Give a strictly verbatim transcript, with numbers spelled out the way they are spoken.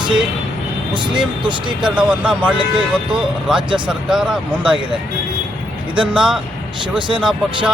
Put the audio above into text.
Muslim ತುಷ್ಟೀಕರಣವನ್ನು ಮಾಡಲಿಕ್ಕೆ ಇವತ್ತು ರಾಜ್ಯ ಸರ್ಕಾರ ಮುಂದಾಗಿದೆ. ಇದನ್ನು ಶಿವಸೇನಾ ಪಕ್ಷ.